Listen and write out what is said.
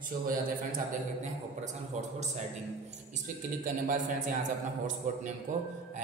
Show हो जाता है। फ्रेंड्स आप देख सकते हैं personal hotspot setting. इस पर क्लिक करने के बाद फ्रेंड्स यहाँ से अपना हॉटस्पॉट नेम को